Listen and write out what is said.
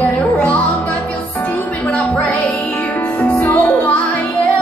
Get it wrong, I feel stupid when I pray. So I am.